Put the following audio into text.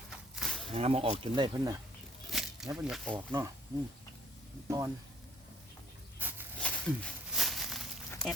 หาหมองออกจนได้เพิ่นน่ะ แล้วมันอยากออกเนาะ มันอ่อน